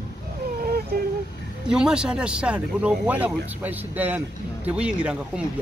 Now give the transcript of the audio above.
You must understand, buno obuwala bu Spice Diana tebuyingirangako mu.